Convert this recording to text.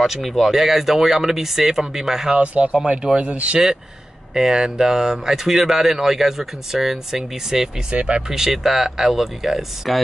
Watching me vlog. Yeah, guys, don't worry. I'm gonna be safe. I'm gonna be in my house, lock all my doors and shit. And I tweeted about it, and all you guys were concerned, saying be safe, be safe. I appreciate that. I love you guys. Guys.